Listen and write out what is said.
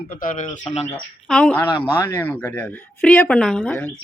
36 சொன்னாங்க. அவங்க ஆனால் மானியம் கிடையாது. ஃப்ரீயாக பண்ணாங்களா? எனக்கு.